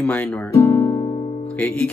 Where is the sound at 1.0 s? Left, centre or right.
Left.